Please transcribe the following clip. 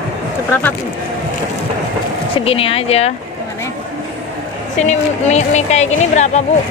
Seberapa, Bu? Segini aja. Sini mie kayak gini berapa, Bu?